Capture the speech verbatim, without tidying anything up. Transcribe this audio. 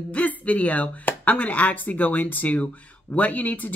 This video, I'm gonna actually go into what you need to do.